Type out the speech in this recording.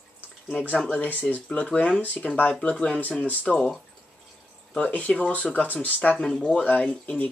An example of this is bloodworms. You can buy bloodworms in the store, but if you've also got some stagnant water in your